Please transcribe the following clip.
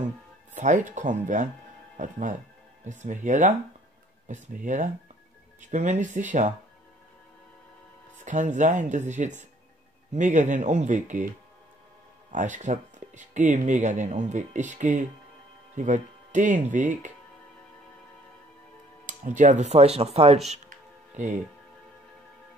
Fight kommen werden. Warte mal, müssen wir hier lang? Müssen wir hier lang? Ich bin mir nicht sicher. Es kann sein, dass ich jetzt mega den Umweg gehe. Aber ich glaube, ich gehe mega den Umweg. Ich gehe lieber den Weg. Und ja, bevor ich noch falsch gehe.